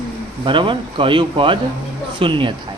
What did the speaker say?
બરાબર? કયું પદ શૂન્ય થાય?